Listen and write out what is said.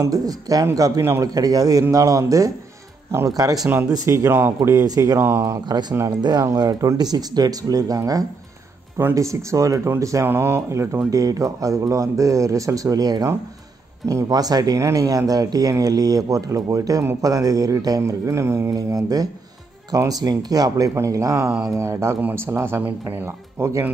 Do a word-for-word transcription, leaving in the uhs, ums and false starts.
வந்து scan copy நம்மளுக்கு கிடைக்காது. இருந்தாலும் வந்து நம்மளுக்கு கரெக்ஷன் வந்து சீக்கிரம் கூடிய சீக்கிரம் கரெக்ஷன் நடந்து அவங்க twenty six date சொல்லியிருக்காங்க. டுவெண்ட்டி சிக்ஸோ இல்லை டுவெண்ட்டி செவனோ இல்லை டுவெண்ட்டி எயிட்டோ அதுக்குள்ளே வந்து ரிசல்ட்ஸ் வெளியாகிடும். நீங்கள் பாஸ் ஆகிட்டிங்கன்னா நீங்கள் அந்த டிஎன்எல்இஏ போர்ட்டலில் போயிட்டு முப்பதாந்தேதி வரைக்கும் டைம் இருக்குது. நீங்கள் நீங்கள் வந்து கவுன்சிலிங்க்கு அப்ளை பண்ணிக்கலாம். அந்த டாக்குமெண்ட்ஸ் எல்லாம் சப்மிட் பண்ணிடலாம். ஓகே.